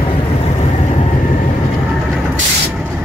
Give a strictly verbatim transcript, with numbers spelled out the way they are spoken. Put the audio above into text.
(no speech)